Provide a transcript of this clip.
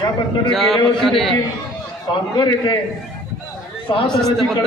या पथकाने ज्या गेल्या वर्षी पथकाने देखील पामघर येथे 6 थराची.